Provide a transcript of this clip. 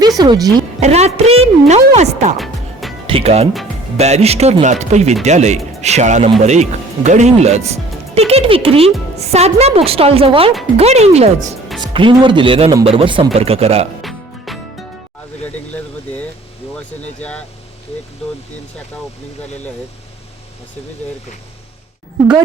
20 रोजी रात्री 9 वाजता. ठिकाण बॅरिस्टर नाथपै विद्यालय, शाळा नंबर 1, गडहिंग्लज. तिकीट विक्री साधना बुक स्टॉल जवळ, गडहिंग्लज. स्क्रीनवर दिलेल्या नंबरवर संपर्क करा. आज गडहिंग्लजमध्ये युवासेनेच्या 1, 2, 3 शाखा ओपनिंग झालेल्या आहेत असे मी जाहीर करतो.